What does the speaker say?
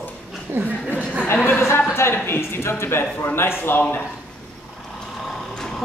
And with his appetite appeased, he took to bed for a nice long nap.